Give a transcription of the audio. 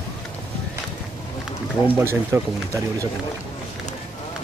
Rumbo al centro comunitario Brisa Temayo.